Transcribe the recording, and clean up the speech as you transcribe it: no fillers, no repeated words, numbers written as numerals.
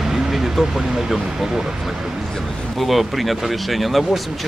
И в Мелитополе найдем, и в Пологах найдем, везде найдем. Было принято решение на 8 человек.